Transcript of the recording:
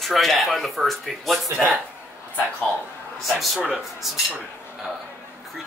Jack. Trying to find the first piece. What's that? What's that called? Some sort of creature.